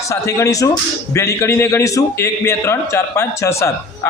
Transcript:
સાથે ગણીશું, ભેળી કરીને ગણીશું. 1, 2, 3, 4, 5, 6, 7.